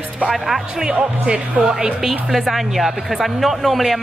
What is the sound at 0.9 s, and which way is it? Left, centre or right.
Speech, right.